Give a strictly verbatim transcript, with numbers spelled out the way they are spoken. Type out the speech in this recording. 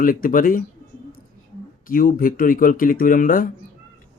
লিখতে পারি Q vector equal কি লিখতে পারি আমরা?